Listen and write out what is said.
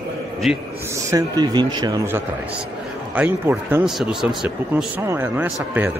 De 120 anos atrás. A importância do Santo Sepulcro não é essa pedra.